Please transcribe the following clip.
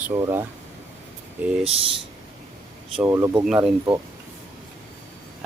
Basura is so lubog na rin po.